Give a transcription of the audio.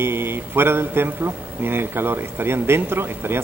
Fuera del templo ni en el calor, estarían dentro, estarían.